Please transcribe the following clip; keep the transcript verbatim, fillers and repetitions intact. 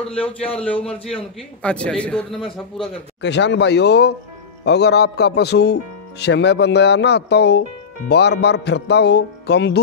ले चार ले, मर्जी है उनकी। एक अच्छा, अच्छा। दो दिन में सब पूरा कर। किसान भाइयों, अगर आपका पशु समय पर नया ना आता हो, बार बार फिरता हो, कम दूध।